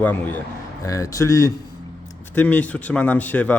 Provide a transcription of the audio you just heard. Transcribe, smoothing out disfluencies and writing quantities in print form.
Wyłamuje. Czyli w tym miejscu trzyma nam się.